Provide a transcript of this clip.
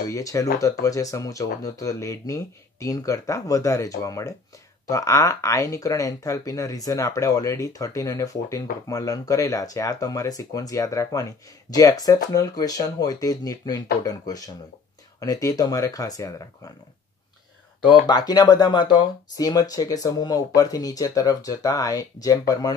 જોઈએ, છેલ્લું તત્વ છે સમૂહ 14નું, તો લેડની ટીન કરતાં વધારે જોવા મળે. તો આ આયનીકરણ એન્થાલ્પીના રીઝન આપણે ઓલરેડી 13 અને 14 ગ્રુપમાં લર્ન કરેલા છે. આ તમારે સિક્વન્સ યાદ રાખવાની. જે એક્સેપ્શનલ ક્વેશ્ચન હોય તે જ નીટનો ઇમ્પોર્ટન્ટ ક્વેશ્ચન હોય અને તે તમારે ખાસ યાદ રાખવાનું. તો બાકીના બધામાં તો સેમ જ છે કે સમૂહમાં ઉપરથી નીચે તરફ જતા જેમ પરમાણુ.